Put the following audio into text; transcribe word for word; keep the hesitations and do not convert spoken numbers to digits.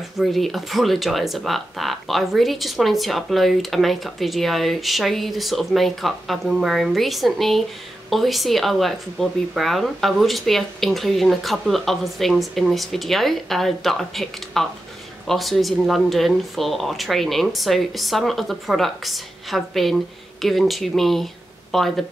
I really apologise about that. But I really just wanted to upload a makeup video, show you the sort of makeup I've been wearing recently. Obviously I work for Bobbi Brown. I will just be including a couple of other things in this video uh, that I picked up whilst I was in London for our training. So some of the products have been given to me by the